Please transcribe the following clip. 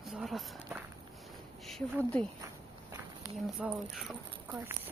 Зараз ще води їм залишу. Якась.